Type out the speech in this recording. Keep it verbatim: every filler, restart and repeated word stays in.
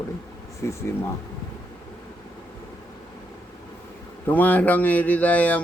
শ্রী শ্রী মা। তোমার রঙে হৃদয়।